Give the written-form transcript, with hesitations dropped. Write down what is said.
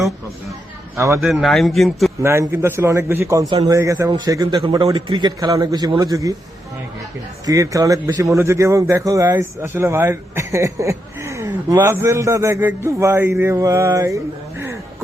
আমাদের নাইম কিন্তু আসলে অনেক বেশি কনসার্ন হয়ে গেছে এবং সে কিন্তু এখন মোটামুটি ক্রিকেট খেলা অনেক বেশি মনোযোগী, ক্রিকেট খেলা অনেক বেশি মনোযোগী। এবং দেখো গাইস, আসলে ভাই মাসেলটা দেখো একটু, ভাই রে ভাই।